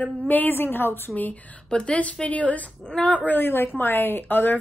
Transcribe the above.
An amazing help to me, but this video is not really like my other